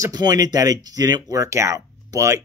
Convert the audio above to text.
Disappointed that it didn't work out, but